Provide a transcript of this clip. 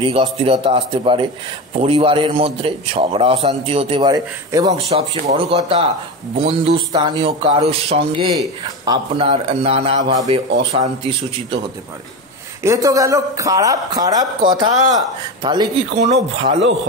অস্থিরতা আসতে পারে, পরিবারের মধ্যে ঝগড়া অশান্তি হতে পারে এবং সবচেয়ে বড় কথা, বন্ধুস্থানীয় কারোর সঙ্গে আপনার নানাভাবে অশান্তি সূচিত হতে পারে। এ তো গেল খারাপ খারাপ কথা, তাহলে কি কোনো ভালো?